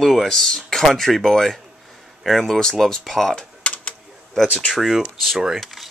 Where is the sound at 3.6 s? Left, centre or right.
Left.